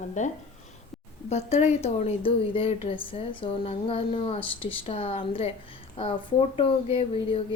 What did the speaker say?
ಬಂದೆ. ಬರ್ತಡೇಗೆ ತೊಗೊಂಡಿದ್ದು ಇದೇ ಡ್ರೆಸ್ಸೇ. ಸೊ ನಂಗೂ ಅಷ್ಟಿಷ್ಟ ಅಂದರೆ ಫೋಟೋಗೆ, ವೀಡಿಯೋಗೆ.